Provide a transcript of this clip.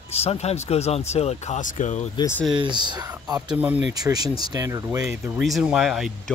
Sometimes goes on sale at Costco. This is Optimum Nutrition Standard Whey. The reason why I